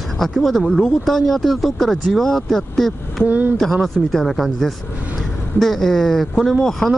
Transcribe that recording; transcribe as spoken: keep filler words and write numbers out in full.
あくまでもローターに当てたとこからじわーってやってポーンって離すみたいな感じです。で、えー、これも離